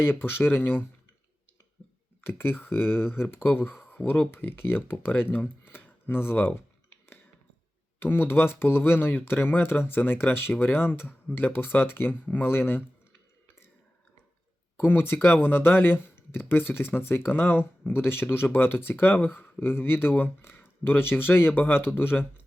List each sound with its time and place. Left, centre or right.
0.0 s speech: left
2.2 s speech: left
8.0 s speech: left
14.8 s speech: left